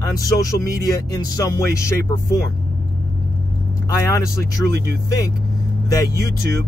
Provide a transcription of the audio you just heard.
On social media in some way, shape, or form. I honestly, truly do think that YouTube